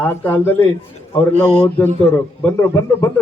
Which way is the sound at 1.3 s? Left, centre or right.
Right.